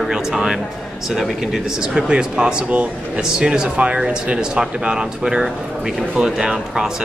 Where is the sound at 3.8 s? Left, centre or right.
Right.